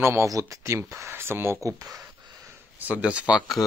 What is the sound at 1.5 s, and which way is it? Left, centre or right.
Speech, right.